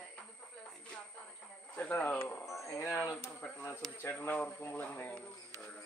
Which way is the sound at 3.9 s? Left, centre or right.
Left.